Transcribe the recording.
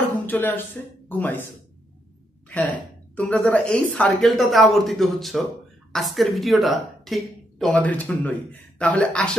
ঘুম চলে আসছে, ঘুমাইছো। হ্যাঁ, তোমরা যারা এই সার্কেলটাতে আবর্তিত হচ্ছ, আজকের ভিডিওটা ঠিক তোমাদের জন্যই। তাহলে আসো।